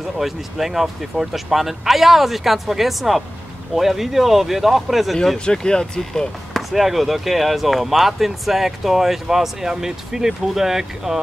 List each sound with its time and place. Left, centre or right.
0.2 s speech: centre
5.4 s speech: centre
6.7 s speech: centre